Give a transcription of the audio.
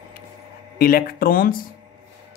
Electrons.